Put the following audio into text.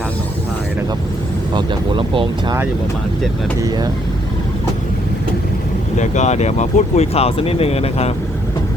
ทางหนองคายนะครับ ออกจากหัวลำโพงช้าอยู่ประมาณ 7 นาทีฮะ เดี๋ยวมาพูดคุยข่าวสักนิดนึงนะครับ